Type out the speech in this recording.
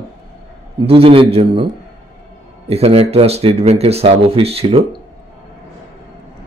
দুদিনের জন্য। এখানে একটা স্টেট ব্যাংকের সাব অফিস ছিল।